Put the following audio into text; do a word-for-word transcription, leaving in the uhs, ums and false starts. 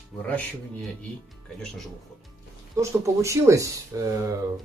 выращивания и, конечно же, в уход. То, что получилось, э,